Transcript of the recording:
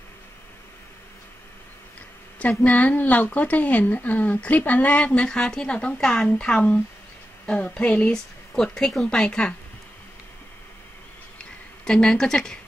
จากนั้นเราก็จะเห็นคลิปอันแรกนะคะที่เราต้องการทำ playlist กดคลิกลงไปค่ะ จากนั้นก็จะ